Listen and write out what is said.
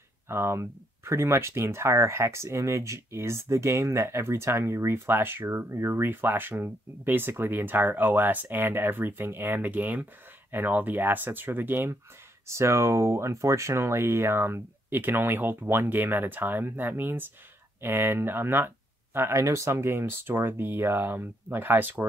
Pretty much the entire hex image is the game, that every time you reflash, you're reflashing basically the entire OS and everything and the game and all the assets for the game. So unfortunately, it can only hold one game at a time, that means. And I know some games store the like high score.